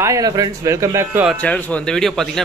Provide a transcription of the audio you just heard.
Hi hello friends, welcome back to our channel. So இந்த video பார்த்தீங்கன்னா